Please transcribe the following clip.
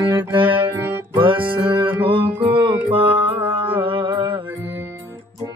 हृदय बस हो गोपाल।